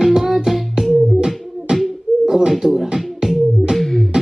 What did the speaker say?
Con altura.